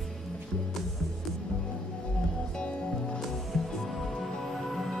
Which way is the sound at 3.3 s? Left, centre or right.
Centre.